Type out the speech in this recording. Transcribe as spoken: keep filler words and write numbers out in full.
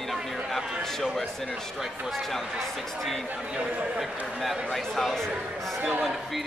I'm here after the ShoWare Center Strikeforce Challenger sixteen. I'm here with the victor, Matt Ricehouse, still undefeated.